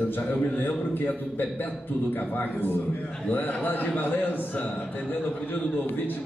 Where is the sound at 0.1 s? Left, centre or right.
Left.